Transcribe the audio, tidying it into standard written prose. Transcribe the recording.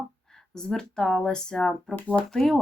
Зверталася, проплатила.